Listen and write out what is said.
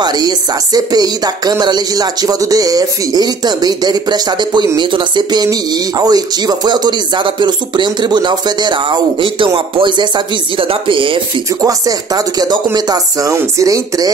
Compareça à CPI da Câmara Legislativa do DF. Ele também deve prestar depoimento na CPMI. A oitiva foi autorizada pelo Supremo Tribunal Federal. Então, após essa visita da PF, ficou acertado que a documentação seria entregue